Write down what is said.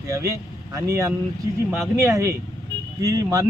यावे आणि यांची जी मागणी आहे ती मान्य.